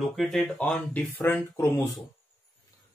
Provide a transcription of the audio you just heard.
Located on different chromosome.